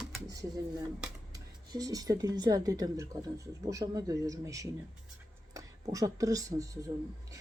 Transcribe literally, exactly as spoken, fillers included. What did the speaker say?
Sizinlə. Siz istədiyinizi əldə edən bir qadınsınız. Boşanma görüyorum eşiyle. Boşatdırırsınız siz onu.